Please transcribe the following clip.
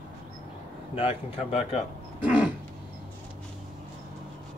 Now I can come back up.